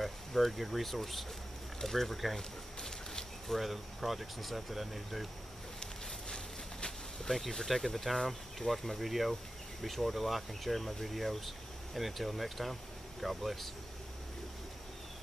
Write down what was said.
A very good resource of river cane for other projects and stuff that I need to do. But thank you for taking the time to watch my video. Be sure to like and share my videos. And until next time, God bless.